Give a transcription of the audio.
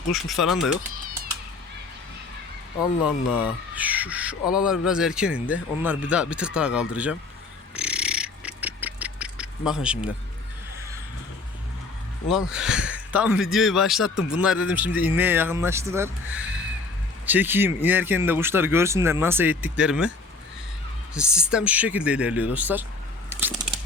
Kuşmuş falan da yok. Allah Allah. Şu alalar biraz erken indi. Onlar bir tık daha kaldıracağım. Bakın şimdi. Ulan tam videoyu başlattım. Bunlar dedim şimdi inmeye yakınlaştılar. Çekeyim, inerken de kuşlar görsünler nasıl eğittiklerimi. Sistem şu şekilde ilerliyor dostlar.